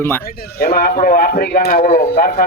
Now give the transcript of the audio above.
એમાં આપણો આફ્રિકાના ઓલો કારખાના.